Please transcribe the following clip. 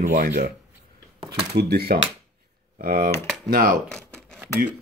Winder to put this on. Now,